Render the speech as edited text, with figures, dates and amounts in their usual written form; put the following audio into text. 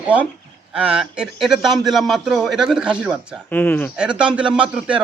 কম। এটার দাম দিলাম মাত্র, এটা কিন্তু খাসির বাচ্চা, এটার দাম দিলাম মাত্র 13।